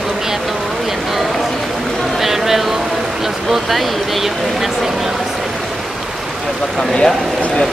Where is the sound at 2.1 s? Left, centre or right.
Centre.